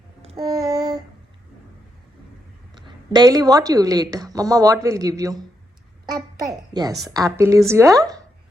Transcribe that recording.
Daily what you will eat? Mama what will give you? Apple. Yes, apple is your.